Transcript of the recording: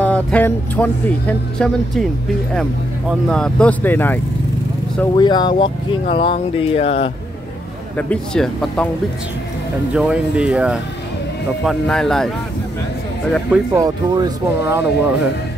10:20, 10:17 p.m. on Thursday night. So we are walking along the beach, Patong Beach, enjoying the fun nightlife. We got people, tourists from around the world here.